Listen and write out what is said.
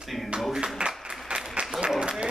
Thing in motion. So.